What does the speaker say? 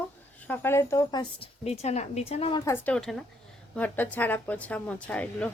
সকালে তো ফার্স্ট বিছানা বিছানা আমার ফার্স্টে ওঠে না, ঘরটা ঝাড়া পোছা মোছা এগুলো।